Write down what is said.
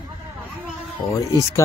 और इसका।